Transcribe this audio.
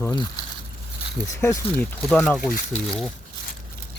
새순이 돋아나고 있어요.